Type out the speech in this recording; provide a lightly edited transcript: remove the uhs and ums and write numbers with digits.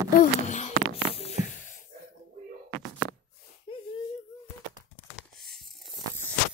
Oh.